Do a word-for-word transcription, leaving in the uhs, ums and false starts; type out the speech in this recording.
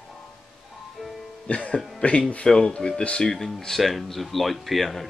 Being filled with the soothing sounds of light piano.